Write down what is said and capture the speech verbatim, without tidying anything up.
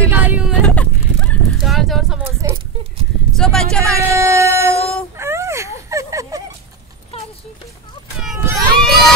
खा रही हूँ मैं। चार चार समोसे। सो बच्चा।